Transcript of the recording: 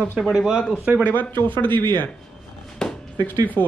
सबसे बड़ी बात, उससे बड़ी बात 64 GB है, 64।